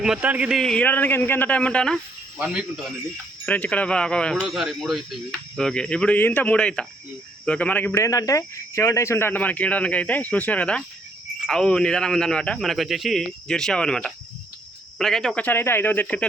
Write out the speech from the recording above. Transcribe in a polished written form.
మొత్తానికి ఇది ఈనడానికి ఇంకెంత టైం ఉంటానా? 1 వీక్ ఉంటుంది అనేది. ఫ్రెండ్స్, ఇక్కడ మూడోసారి, మూడో అయితే ఇవి. ఓకే, ఇప్పుడు ఇంత మూడు అవుతా. ఓకే, మనకి ఇప్పుడు ఏంటంటే 7 డేస్ ఉంటా మనకి ఈనడానికి అయితే. చూసినారు కదా, ఆవు నిదానం ఉందన్నమాట. మనకు వచ్చేసి జెర్సీ ఆవు అనమాట. మనకైతే ఒకసారి అయితే ఐదవ దగ్గరికి.